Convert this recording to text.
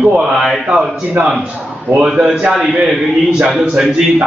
过来到进到你，我的家里面有个音响，就曾经。